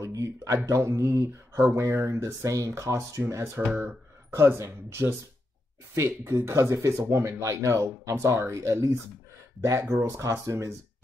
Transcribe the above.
I don't need her wearing the same costume as her cousin just fit because it fits a woman. Like, no, I'm sorry. At least Batgirl's costume is